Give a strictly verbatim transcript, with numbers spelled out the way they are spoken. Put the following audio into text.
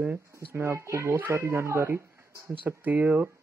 इसमें आपको बहुत सारी जानकारी मिल सकती है और।